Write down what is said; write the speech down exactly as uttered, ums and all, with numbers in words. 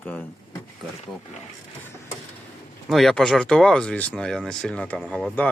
Картопля. Ну, я пожартував, звісно, я не сильно там голодаю.